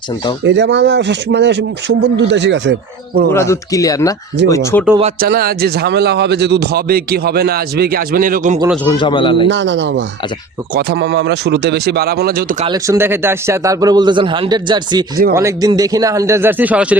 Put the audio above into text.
তাও এটা মামা মানে সম্পূর্ণ দুধ এসে গেছে। পুরা দুধ ক্লিয়ার না? ওই জি মামা। ছোট বাচ্চা না, যে ঝামেলা হবে যে দুধ হবে কি হবে না, আসবে কি আসবে না, এরকম কোনো ঝামেলা নাই। না না না মামা। আচ্ছা, কথা মামা আমরা শুরুতে বেশি বাড়াবো না, যেহেতু কালেকশন দেখাইতে আসছে আর তারপরে বলতেছেন 100 জার্সি, জি মামা। অনেকদিন দেখি না 100 জার্সি, সরাসরি।